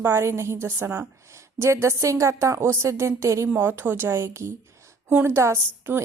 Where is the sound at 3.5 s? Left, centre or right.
Right.